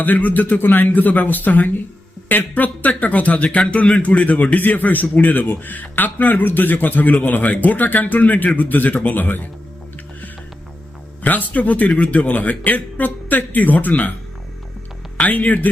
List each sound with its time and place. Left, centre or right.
0.0 s a man's voice: left
11.2 s a man's voice: left
15.2 s a man's voice: left